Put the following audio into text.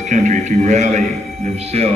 Country to rally themselves.